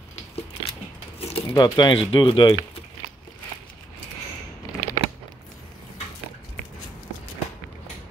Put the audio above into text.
I got things to do today.